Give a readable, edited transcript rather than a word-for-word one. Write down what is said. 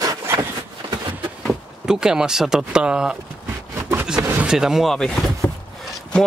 Tukemassa sitä.